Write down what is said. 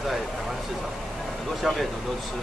在台湾市场，很多消费者都吃。